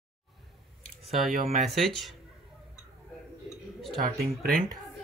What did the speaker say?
So your message, starting print.